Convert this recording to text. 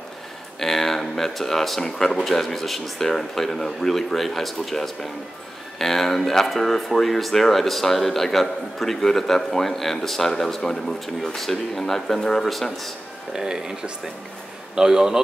And met some incredible jazz musicians there and played in a really great high school jazz band. And after 4 years there, I decided, I got pretty good at that point and decided I was going to move to New York City, and I've been there ever since. Hey, interesting. Now you are not